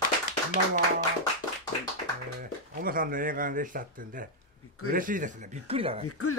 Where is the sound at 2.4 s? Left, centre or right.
Right.